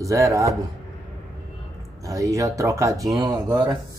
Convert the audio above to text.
Zerado. Aí já trocadinho agora.